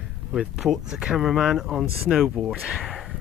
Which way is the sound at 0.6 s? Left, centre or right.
Centre.